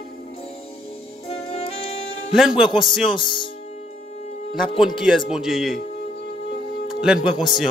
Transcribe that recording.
Lè n pran konsyans, n ap konn kiyès Bondye ye. Lè n pran konsyans.